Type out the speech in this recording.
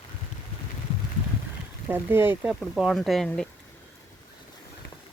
పెద్దవి అయితే అప్పుడు బాగుంటాయండి.